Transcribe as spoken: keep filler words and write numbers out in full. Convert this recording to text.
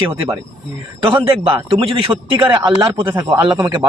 হতে পারে। তখন দেখবা তুমি যদি সত্যিকারে আল্লাহর পথে থাকো, আল্লাহ তোমাকে।